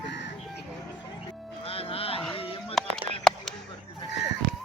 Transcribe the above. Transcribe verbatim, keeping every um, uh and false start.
हा, हे महत्वाचं आहे. पोलीस भरतीसाठी.